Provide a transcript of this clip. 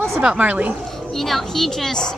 Tell us about Marley. You know, he just